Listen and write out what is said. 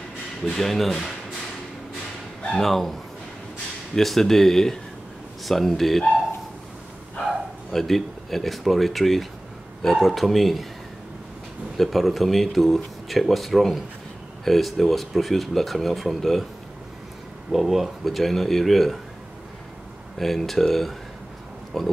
Vagina. Now, yesterday, Sunday, I did an exploratory laparotomy to check what's wrong, as there was profuse blood coming out from the vulva vagina area. And on